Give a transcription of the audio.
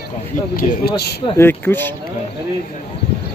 2 3. 2 3.